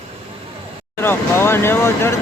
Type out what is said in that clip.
મિત્રો, પવન એવો ચડતો.